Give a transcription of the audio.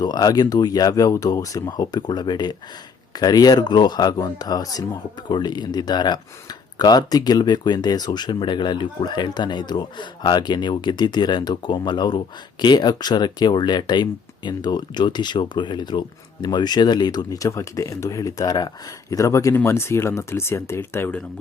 ಹಾಗೆಂದು ಯಾವ್ಯಾವುದೋ cinema ಒಪ್ಪಿಕೊಳ್ಳಬೇಡಿ, career grow ಆಗುವಂತಹ cinema ಒಪ್ಪಿಕೊಳ್ಳಿ ಎಂದಿದ್ದಾರೆ. ಕಾರ್ತಿಕ್ ಗೆಲ್ಲಬೇಕು ಎಂದೇ ಸೋಷಿಯಲ್ ಮೀಡಿಯಾಗಳಲ್ಲಿಯೂ ಕೂಡ ಹೇಳ್ತಾನೆ ಇದ್ರು. ಹಾಗೆ ನೀವು ಗೆದ್ದಿದ್ದೀರಾ ಎಂದು ಕೋಮಲ್ ಅವರು ಕೆ ಅಕ್ಷರಕ್ಕೆ ಒಳ್ಳೆಯ ಟೈಮ್ ಎಂದು ಜ್ಯೋತಿಷಿ ಒಬ್ಬರು ಹೇಳಿದರು. ನಿಮ್ಮ ವಿಷಯದಲ್ಲಿ ಇದು ನಿಜವಾಗಿದೆ ಎಂದು ಹೇಳಿದ್ದಾರೆ. ಇದರ ಬಗ್ಗೆ ನಿಮ್ಮ ಅನಿಸಿಕೆಗಳನ್ನು ತಿಳಿಸಿ ಅಂತ ಹೇಳ್ತಾ ವಿಡಿಯೋ.